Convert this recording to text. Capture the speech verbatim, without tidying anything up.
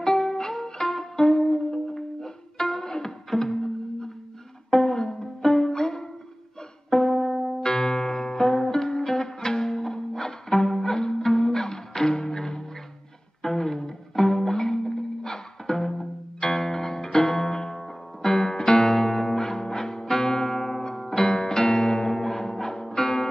(no speech)